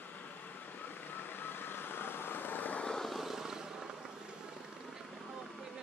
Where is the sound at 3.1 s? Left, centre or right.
Centre.